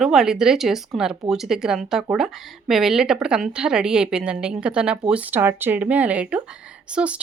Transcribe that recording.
వాళ్ళిద్దరే చేసుకున్నారు పూజ దగ్గర అంతా కూడా. మేము వెళ్ళేటప్పటికి అంతా రెడీ అయిపోయిందండి. ఇంకా తన పూజ స్టార్ట్ చేయడమే లేటు. సో.